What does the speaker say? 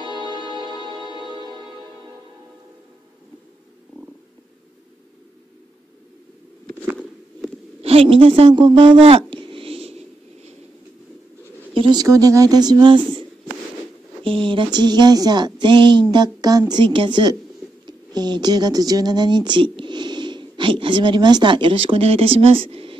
はい、皆さんこんばんは。よろしくお願いいたします。拉致被害者全員奪還ツイキャス、10月17日、はい、始まりました。よろしくお願いいたします。